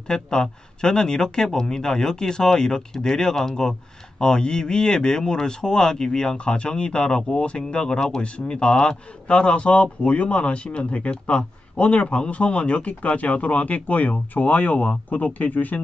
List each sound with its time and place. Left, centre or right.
0.1 s speech: centre; by 15.8 s left